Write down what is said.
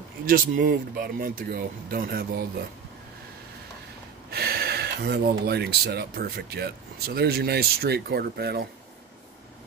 Just moved about a month ago. Don't have all the lighting set up perfect yet. So there's your nice straight quarter panel.